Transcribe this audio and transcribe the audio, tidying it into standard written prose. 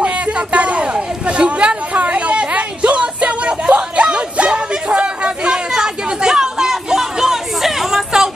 Ass up out of here. You better turn your back. Doing shit, what the fuck y'all Look, Jerry Curl having ass. I give his ass. Y'all ass wasn't doing shit. On my soul.